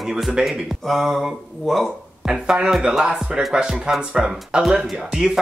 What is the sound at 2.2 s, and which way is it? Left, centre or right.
Speech, centre.